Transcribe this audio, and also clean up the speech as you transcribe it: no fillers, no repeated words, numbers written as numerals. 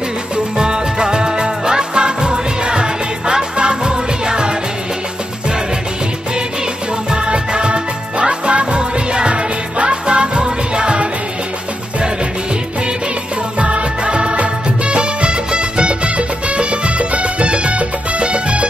तो माथा. बाप्पा मोरया रे, बाप्पा मोरया रे, चरणी ठेवी तो माथा. बाप्पा मोरया रे, बाप्पा मोरया रे, चरणी ठेवी तो माथा.